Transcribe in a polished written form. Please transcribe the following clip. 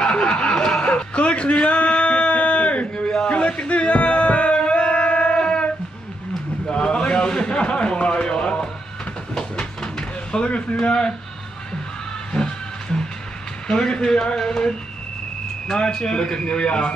Gelukkig nieuwjaar! Gelukkig nieuwjaar! Gelukkig nieuwjaar! Gelukkig nieuwjaar! Gelukkig nieuwjaar! Gelukkig nieuwjaar, Erwin! Maartje! Gelukkig nieuwjaar!